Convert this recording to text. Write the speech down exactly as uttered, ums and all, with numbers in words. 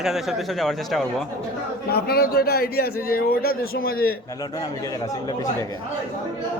সব দেশে যাওয়ার চেষ্টা করবো। না, আপনারা তো এটা আইডিয়া আছে যে ওটা দেশের মাঝে না, লন্ডন, আমেরিকা যেটা আছে, এগুলো বেশি দেখে।